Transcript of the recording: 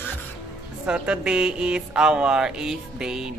So today is our 8th day.